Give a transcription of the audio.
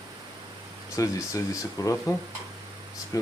Садись, садись аккуратно.